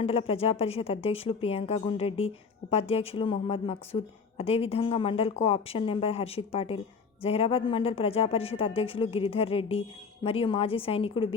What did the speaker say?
మండల ప్రజాపరిషత్ అధ్యక్షులు ప్రియాంక గుండ్రెడ్డి, ఉపాధ్యక్షులు మొహమ్మద్ మక్సూద్, అదేవిధంగా mandal co option member Harshit Patil, Zaheerabad mandal Praja Parishad అధ్యక్షులు గిరిధర్ రెడ్డి మరియు మాజీ సైనికుడు.